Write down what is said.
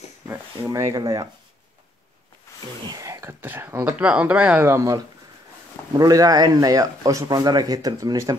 Meikällä ja... Katso se. On tämä ihan hyvä malli. Mulla oli tää ennen ja ois varmaan tällä kehittänyt, mutta meni sitten.